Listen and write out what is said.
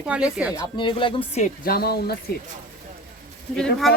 ঠিক আছে? আপনার এগুলো একদম সেট, জামা ওড়না সেট। যদি ভালো।